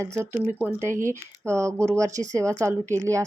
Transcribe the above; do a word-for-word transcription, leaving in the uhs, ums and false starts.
जर तुम्ही कोणत्याही गुरुवारची सेवा चालू केली.